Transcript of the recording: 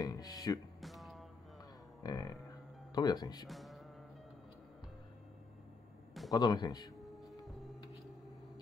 選手、富田選手、岡留選手。